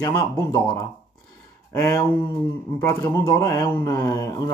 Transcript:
Chiama Bondora. In pratica Bondora è una